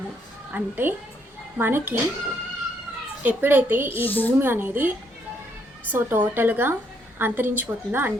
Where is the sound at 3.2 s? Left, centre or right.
Right.